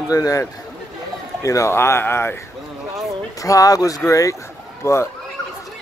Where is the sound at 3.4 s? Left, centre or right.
Left.